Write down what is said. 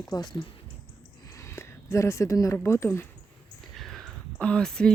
Класно. Зараз іду на роботу, а свій